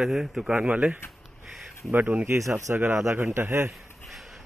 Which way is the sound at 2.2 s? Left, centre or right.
Right.